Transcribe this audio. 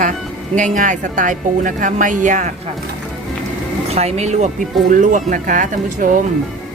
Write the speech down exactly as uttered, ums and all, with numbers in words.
ง่ายๆสไตล์ปูนะคะ ไม่ยากค่ะ ใครไม่ลวกพี่ปูลวกนะคะท่านผู้ชม